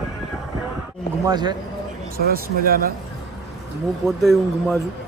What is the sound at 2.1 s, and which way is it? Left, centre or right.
Speech, right.